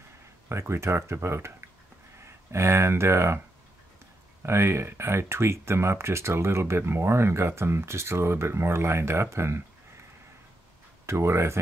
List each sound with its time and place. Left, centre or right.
0.5 s speech: right
4.4 s speech: right
11.1 s speech: right